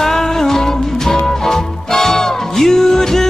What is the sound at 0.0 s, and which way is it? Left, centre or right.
Music, centre.